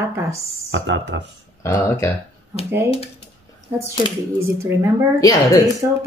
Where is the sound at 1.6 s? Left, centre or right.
Centre.